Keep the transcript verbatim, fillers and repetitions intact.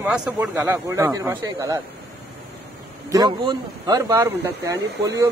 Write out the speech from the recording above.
मातसो बोर्ड घाला, बोर्डाचेर मातशें घालात. दो बूंद हर बार म्हणटात ते. आनी पोलियो.